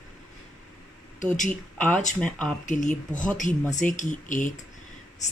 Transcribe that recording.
तो जी आज मैं आपके लिए बहुत ही मज़े की एक